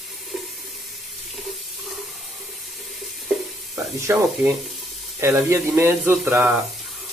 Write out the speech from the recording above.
Ma diciamo che è la via di mezzo tra